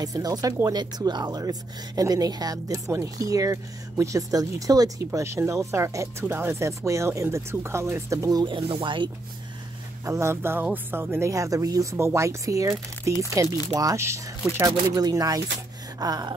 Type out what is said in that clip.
And those are going at $2. And then they have this one here, which is the utility brush, and those are at $2 as well in the two colors, the blue and the white. I love those. So then they have the reusable wipes here. These can be washed, which are really, really nice.